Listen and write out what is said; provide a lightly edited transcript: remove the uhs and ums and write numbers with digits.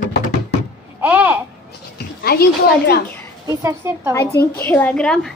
1 килограмм. Ты совсем того. 1 килограмм.